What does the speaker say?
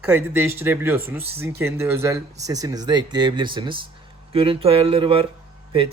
Kaydı değiştirebiliyorsunuz. Sizin kendi özel sesinizi de ekleyebilirsiniz. Görüntü ayarları var.